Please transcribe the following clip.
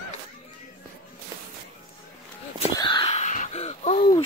Oh.